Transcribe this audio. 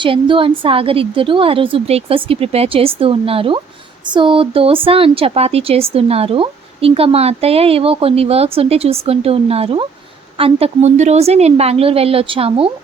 Chandu and Sagar ఇద్దరు ఆ రోజు బ్రేక్ఫాస్ట్కి ప్రిపేర్ చేస్తూ ఉన్నారు. సో దోశ అండ్ చపాతీ చేస్తున్నారు. ఇంకా మా అత్తయ్య ఏవో కొన్ని వర్క్స్ ఉంటే చూసుకుంటూ ఉన్నారు. అంతకు ముందు రోజే నేను బెంగళూరు వెళ్ళొచ్చాము.